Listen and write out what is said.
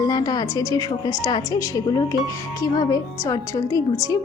আলনাটা আছে, যে শোকেসটা আছে, সেগুলোকে কিভাবে চটজলদি গুছিয়ে।